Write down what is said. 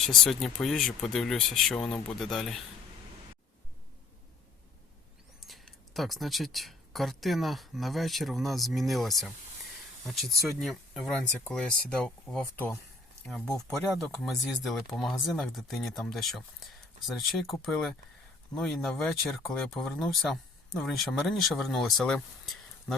Ще сьогодні поїжджу, подивлюся, що воно буде далі. Так, значить, картина на вечір у нас змінилася. Значить, сьогодні вранці, коли я сідав в авто, був порядок, ми з'їздили по магазинах, дитині там дещо з речей купили. Ну і на вечір, коли я повернувся, ну, верніше, ми раніше вернулися, але на